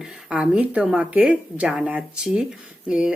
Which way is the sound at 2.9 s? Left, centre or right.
Centre.